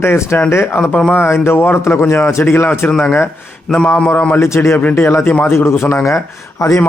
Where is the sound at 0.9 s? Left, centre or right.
Centre.